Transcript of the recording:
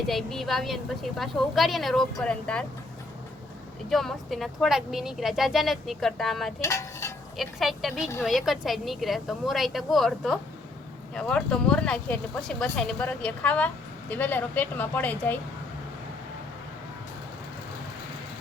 જાય બી વાવીએ ને પછી પાછો ઉગાડીએ ને રોપ કરે ને તાર. જો મસ્તીના થોડાક બી નીકળ્યા, જાજા નથી નીકળતા આમાંથી. એક સાઈડ તો બીજનો એક જ સાઈડ નીકળે, તો મોરાઈ તો ગો અડધો અડધો મોર નાખીએ એટલે પછી બધાને બરગીએ ખાવા, તે વેલેરો પેટમાં પડે જાય.